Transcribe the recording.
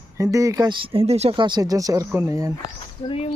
Hindi siya kasya dyan sa aircon na yan. Pero yung